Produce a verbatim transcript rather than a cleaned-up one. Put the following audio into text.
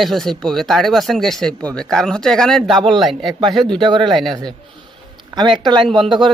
গ্যাসও save পাবে, thirty percent gas save পাবে। কারণ হচ্ছে এখানে ডাবল লাইন, এক পাশে দুইটা করে লাইন আছে। আমি একটা লাইন বন্ধ করে।